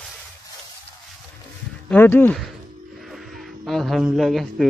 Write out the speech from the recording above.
Aduh. Alhamdulillah guys tuh.